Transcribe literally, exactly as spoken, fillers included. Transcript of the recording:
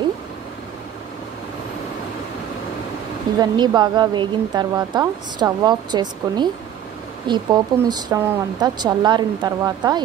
ఇవన్నీ బాగా వేగిన తర్వాత స్టవ్ ఆఫ్ చేసుకుని ఈ పోపు మిశ్రమం అంతా చల్లారిన తర్వాత.